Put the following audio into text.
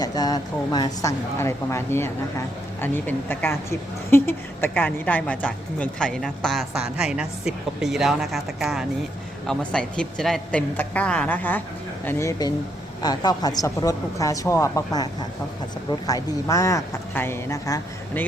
อยากจะโทรมาสั่งอะไรประมาณนี้นะคะ อันนี้เป็นตะกร้าทิพย์ ตะกร้านี้ได้มาจากเมืองไทยนะ ตาสารให้นะ10กว่าปีแล้วนะคะ ตะกร้านี้เอามาใส่ทิปจะได้เต็มตะกร้านะคะ อันนี้เป็นข้าวผัดสับปะรดลูกค้าชอบมากๆค่ะข้าวผัดสับปะรดขายดีมากผัดไทยนะคะ อันนี้